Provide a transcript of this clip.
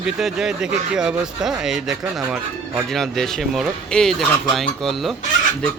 ভিতরে যাই দেখি কি অবস্থা। এই দেখুন আমার অরিজিনাল দেশি মোরগ, এই দেখেন ফ্লাইং করলো।